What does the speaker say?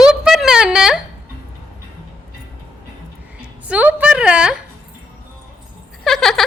Super నాన్న, super రా.